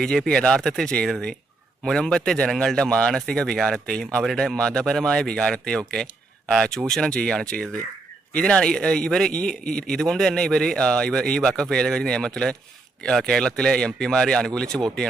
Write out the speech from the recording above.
BJP യഥാർത്ഥത്തിൽ ചെയ്തത് മുനമ്പത്തെ ജനങ്ങളുടെ മാനസിക വികാരത്തെയും അവരുടെ മതപരമായ വികാരത്തെയും ഒക്കെ ചൂഷണം ചെയ്യുകയാണ് ചെയ്തത്. ഇതിനാണ് ഇവർ ഇതുകൊണ്ട് തന്നെ ഇവർ ഈ വഖഫ് ഭേദഗതി നിയമത്തിലെ കേരളത്തിലെ MP-മാർ അനുകൂലിച്ച് വോട്ട് ചെയ്യണം.